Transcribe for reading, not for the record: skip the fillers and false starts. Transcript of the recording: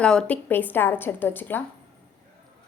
நல்லா ஒரு திக் பேஸ்ட்டாக அரைச்சி எடுத்து வச்சுக்கலாம்.